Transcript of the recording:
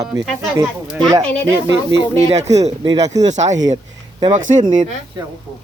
นี่แหละ นี่แหละคือสาเหตุ แต่วัคซีนนี่ เชือกผมผูก